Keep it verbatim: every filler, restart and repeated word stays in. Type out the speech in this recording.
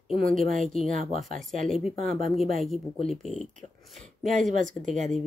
E mwen gen bagay ki gen rapò a fasyal. Epi pa anba m gen bagay ki pou kole perik yo. Mèsi paske w te gade.